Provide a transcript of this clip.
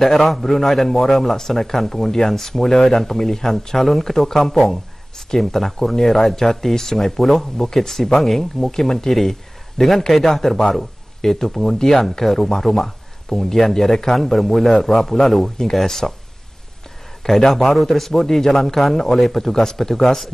Daerah Brunei dan Muara melaksanakan pengundian semula dan pemilihan calon ketua kampung Skim Tanah Kurnia Rakyat Jati Sungai Buloh, Bukit Sibanging, Mukim Mentiri dengan kaedah terbaru, iaitu pengundian ke rumah-rumah. Pengundian diadakan bermula Rabu lalu hingga esok. Kaedah baru tersebut dijalankan oleh petugas-petugas.